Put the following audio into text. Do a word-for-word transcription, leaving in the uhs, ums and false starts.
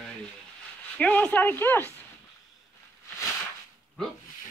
You're almost out of gifts. Look.